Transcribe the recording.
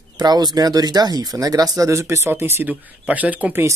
para os ganhadores da rifa, né? Graças a Deus o pessoal tem sido bastante compreensivo.